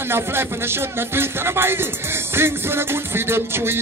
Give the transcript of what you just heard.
Of life and I should not do it. And I mighty things when are good for them.